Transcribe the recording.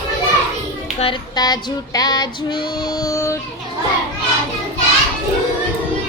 કરતા જૂઠા જૂઠ.